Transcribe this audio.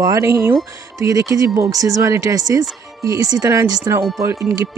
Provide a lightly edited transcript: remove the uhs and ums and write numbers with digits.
रही हूँ। तो ये देखिए जी बॉक्सेस वाले ड्रेसेस, ये इसी तरह जिस तरह ऊपर इनकी।